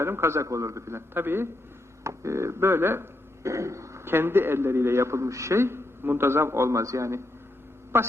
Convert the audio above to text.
Kazak olurdu filan. Tabii böyle kendi elleriyle yapılmış şey muntazam olmaz yani. Basit.